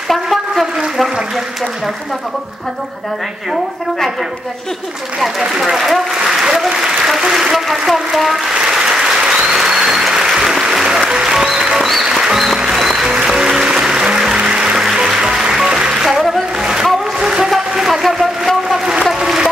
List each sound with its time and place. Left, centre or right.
0.1 s a sound: centre
5.4 s speech: centre
6.2 s applause: centre
7.5 s speech: centre
8.5 s applause: centre
11.9 s music: centre
13.1 s music: centre
16.1 s a sound: centre